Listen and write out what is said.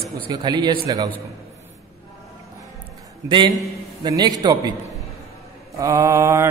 उसके खाली एस लगा उसको। Then the next topic.